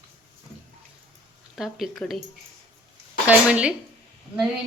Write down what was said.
तापली कढई. काय म्हणले? नवीन.